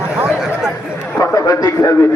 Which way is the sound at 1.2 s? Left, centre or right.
Left.